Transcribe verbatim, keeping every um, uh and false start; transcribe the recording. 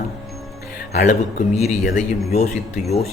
அளவுக்கு மீறி எதையும் யோசித்து யோசித்து.